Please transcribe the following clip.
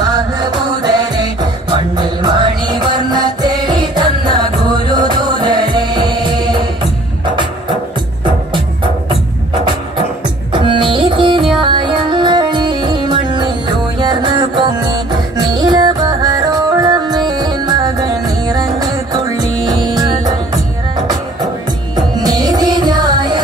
മഹ്മൂദരെ, മണ്ണിൽ മണിവർണ്ണ തെളി തന്ന ഗുരുദൂതരെ. നീതിന്യായങ്ങളീ മണ്ണിൽ ഉയർന്നു പൊങ്ങി, നീലബഹറോളം മേന്മകൾ നിറഞ്ഞു തുള്ളി. നീതിന്യായ.